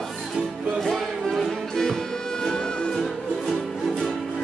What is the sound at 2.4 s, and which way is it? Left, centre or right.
Music, centre.